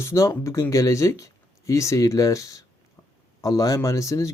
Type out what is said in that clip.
Da bugün gelecek. İyi seyirler. Allah'a emanetsiniz.